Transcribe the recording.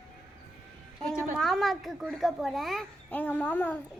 எங்கள் மாமாவுக்கு கொடுக்க போகிறேன். எங்கள் மாமா.